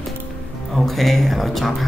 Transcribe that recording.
OK ឥឡូវចប់។